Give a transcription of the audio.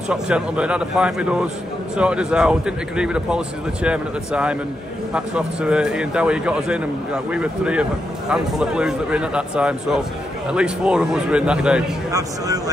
Top gentleman, had a pint with us, sorted us out, didn't agree with the policies of the chairman at the time, and hats off to Ian Dowie, he got us in, and we were three of a handful of Blues that were in at that time, so at least four of us were in that day. Absolutely.